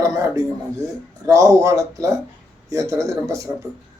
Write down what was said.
அப்படிங்கும்போது ராகு காலத்தில் ஏற்றுறது ரொம்ப சிறப்பு.